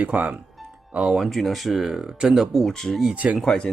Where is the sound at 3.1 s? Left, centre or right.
Centre.